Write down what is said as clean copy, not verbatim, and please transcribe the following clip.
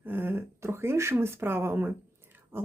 трохи іншими справами.